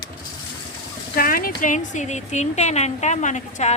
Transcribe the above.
కానీ ఫ్రెండ్స్, ఇది తింటేనంట మనకి చాలా.